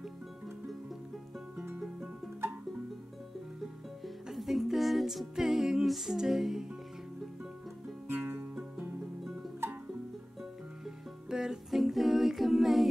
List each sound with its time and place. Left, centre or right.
4.0 s music: centre
8.1 s music: right
11.2 s music: centre